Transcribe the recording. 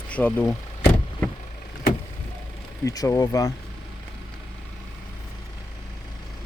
Przodu i czołowa.